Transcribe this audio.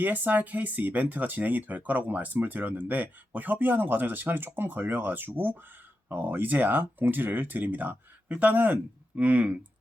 ESR 케이스 이벤트가 진행이 될 거라고 말씀을 드렸는데 뭐 협의하는 과정에서 시간이 조금 걸려가지고 이제야 공지를 드립니다. 일단은.